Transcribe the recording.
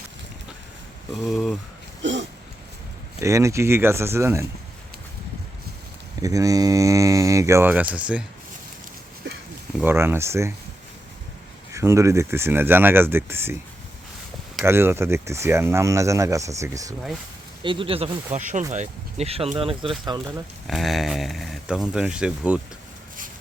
ও, এখানে কি কি গাছ আছে জানেন? এখানে গাওয়া গাছ আছে, গরান আছে, সুন্দরী দেখতেছি না, জানা গাছ দেখতেছি, কালীলতা দেখতেছি, আর নাম না জানা গাছ আছে কিছু। ভাই, এই দুটো যখন ঘর্ষণ হয় নিঃসন্দেহে অনেক জোরে সাউন্ড হয় না? হ্যাঁ, তখন তো নিশ্চয়ই ভূত।